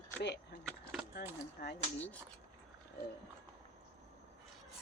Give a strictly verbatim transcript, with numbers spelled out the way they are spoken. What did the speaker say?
เป๊ะทางทางทางท้ายทางนี้ เออ